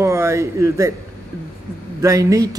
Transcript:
That they need